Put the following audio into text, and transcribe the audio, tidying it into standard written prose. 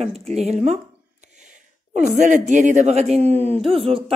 كنبدل ليه الماء. والغزالات ديالي دابا غادي ندوزو.